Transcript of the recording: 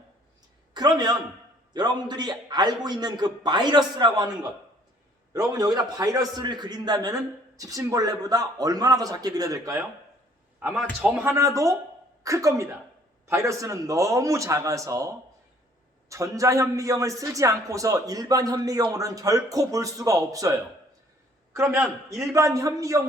그러면 여러분들이 알고 있는 그 바이러스라고 하는 것, 여러분 여기다 바이러스를 그린다면은 짚신벌레보다 얼마나 더 작게 그려야 될까요? 아마 점 하나도 클 겁니다. 바이러스는 너무 작아서 전자현미경을 쓰지 않고서 일반 현미경으로는 결코 볼 수가 없어요. 그러면 일반 현미경